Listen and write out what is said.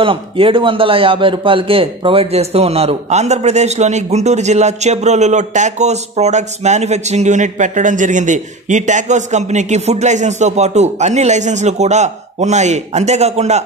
750 రూపాయలకే ప్రొవైడ్ చేస్తూ ఉన్నారు. ఆంధ్రప్రదేశ్లోని గుంటూరు జిల్లా చేబ్రోలులో tacos products manufacturing unit పెట్టడం జరిగింది. ఈ టాకోస్ కంపెనీకి ఫుడ్ లైసెన్స్ తో పాటు అన్ని లైసెన్స్లు కూడా ఉన్నాయి. అంతేకాకుండా